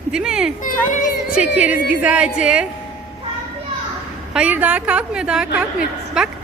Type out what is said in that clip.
Değil mi? Çekeriz güzelce. Hayır, daha kalkmıyor, daha kalkmıyor. Bak.